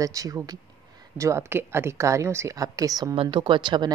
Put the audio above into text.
अच्छी होगी, जो आपके अधिकारियों से आपके संबंधों को अच्छा बनाए।